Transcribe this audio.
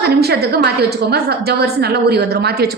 நிமிஷத்துக்கு மாற்றி வச்சுக்கோங்க. ஜவ்வரிசி நல்லா ஊறி வந்துடும். மாற்றி வச்சு.